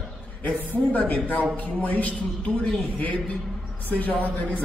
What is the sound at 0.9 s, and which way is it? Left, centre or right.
Speech, left.